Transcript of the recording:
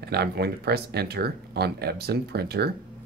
And I'm going to press enter on Epson printer.